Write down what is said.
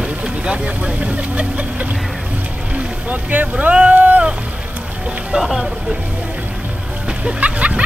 Okay bro.